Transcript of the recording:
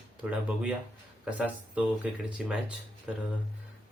थोडा बघूया कसा असतो क्रिकेटची मॅच. तर.